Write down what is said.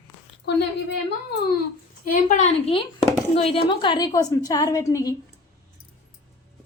కొన్ని ఇవేమో ఏంపడానికి, ఇంకో ఇదేమో కర్రీ కోసం చారు పెట్టినకి.